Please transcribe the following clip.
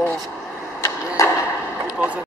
Yeah.